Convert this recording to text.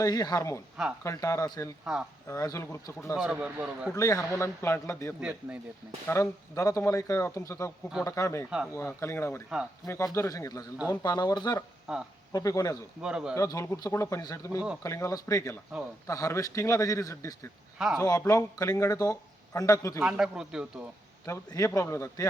कुठलंही हार्मोन, कल्टार असेल, ॲझोल ग्रुपचं कुठलं असेल, बरोबर बरोबर कुठलंही हार्मोन आम्ही प्लांटला देत नाही. देत नाही, देत नाही. कारण दादा, तुम्हाला एक तुमचं तर खूप मोठं काम आहे कलिंगडामध्ये. तुम्ही एक ऑब्झर्वेशन घेतलं असेल, दोन पानावर जर प्रोपिकोनॅझोल किंवा झोल ग्रुपचं कुठलं फंगिसाईड तुम्ही कलिंगडाला स्प्रे केला तर हार्वेस्टिंगला त्याची रिझल्ट दिसते. जो ऑब्लॉंग कलिंगड आहे तो अंडाकृती होतो. अंडाकृती होतो. तर हे प्रॉब्लेम होतात ते.